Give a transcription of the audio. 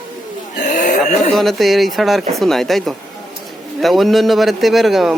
আপনার দোকানে তো এই ছাড়া আর কিছু নাই, তাই তো? তা অন্য অন্য বাড়িতে এবার।